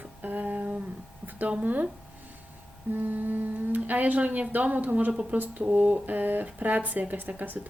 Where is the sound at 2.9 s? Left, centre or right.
Right.